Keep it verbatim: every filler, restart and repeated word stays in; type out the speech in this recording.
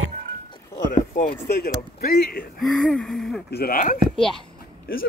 Oh, that phone's taking a beating. Is it on? Yeah. Is it?